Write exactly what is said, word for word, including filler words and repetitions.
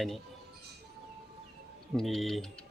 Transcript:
นี้ มี